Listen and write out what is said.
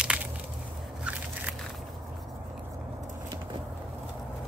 (no speech)